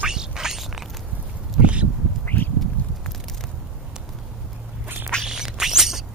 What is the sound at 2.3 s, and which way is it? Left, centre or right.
Duck, left.